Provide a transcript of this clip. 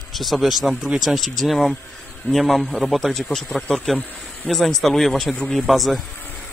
Czy sobie jeszcze tam w drugiej części, gdzie nie mam robota, gdzie koszę traktorkiem, nie zainstaluję właśnie drugiej bazy.